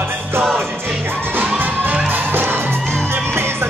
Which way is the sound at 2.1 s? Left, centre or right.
Right.